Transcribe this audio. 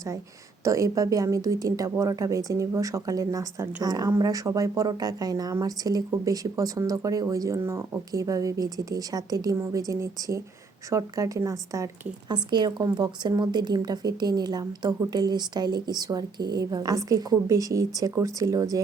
যায়। তো এভাবে আমি 2-3টা পরোটা ভেজে নিব সকালের নাস্তার জন্য। আর আমরা সবাই পরোটা খাই না, আমার ছেলে খুব বেশি পছন্দ করে, ওই জন্য ওকে এভাবে ভেজে দিই। সাথে ডিমও ভেজে নিচ্ছি, শর্টকাটে নাস্তা আর কি। আজকে এরকম বক্সের মধ্যে ডিমটা ফেটিয়ে নিলাম, তো হোটেলের স্টাইলে কিছু আর কি এইভাবে। আজকে খুব বেশি ইচ্ছে করছিল যে।